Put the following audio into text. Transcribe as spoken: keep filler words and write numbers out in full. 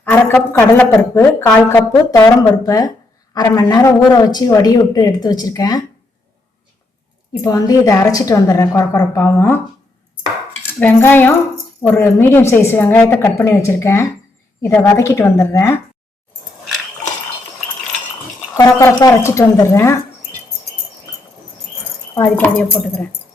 அரை கப் கடலைப்பருப்பு, கால் கப்பு துவரம் பருப்பை அரை மணி நேரம் ஊற வச்சு வடிய விட்டு எடுத்து வச்சுருக்கேன். இப்போ வந்து இதை அரைச்சிட்டு வந்துடுறேன் கொர கொரப்பாகவும். வெங்காயம் ஒரு மீடியம் சைஸ் வெங்காயத்தை கட் பண்ணி வச்சுருக்கேன். இதை வதக்கிட்டு வந்துடுறேன். கொர கொரப்பாக அரைச்சிட்டு வந்துடுறேன். பாதி பாதியாக போட்டுக்கிறேன்.